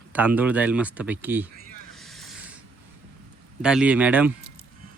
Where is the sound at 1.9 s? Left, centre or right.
Centre.